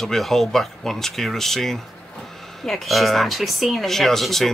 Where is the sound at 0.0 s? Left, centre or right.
Centre.